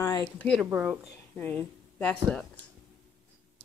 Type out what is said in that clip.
My computer broke, and that sucks.